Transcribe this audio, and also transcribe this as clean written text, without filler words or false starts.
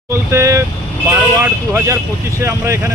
বলতে 12/8/2025-এ আমরা এখানে।